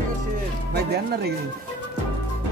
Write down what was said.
ভাই দেন না রে।